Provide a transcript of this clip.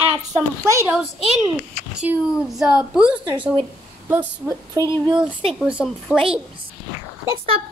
Add some Playdohs into the booster so it looks pretty realistic with some flames. Next up